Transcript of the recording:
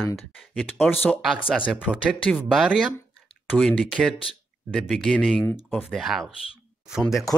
And it also acts as a protective barrier to indicate the beginning of the house. From the